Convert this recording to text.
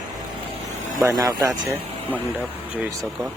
બનાવતા છે મંડપ, જોઈ શકો.